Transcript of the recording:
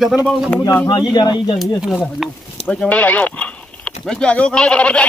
हाँ ये जा रहा है, ये जा रहा है, ये ऐसा जा रहा है। भाई कैमरा आगे हो, मैं आगे हो, कहाँ बराबर।